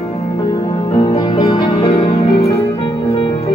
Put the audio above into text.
(no speech)